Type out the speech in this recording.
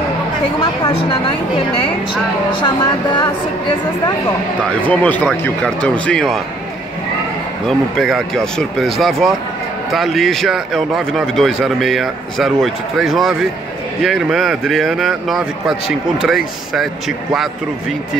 Tem uma página na internet chamada Surpresas da Avó. Tá, eu vou mostrar aqui o cartãozinho, ó. Vamos pegar aqui, ó, Surpresa da Avó. Tá, Lígia é o 992060839 e a irmã Adriana 945137420.